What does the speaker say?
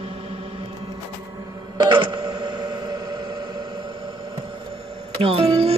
No.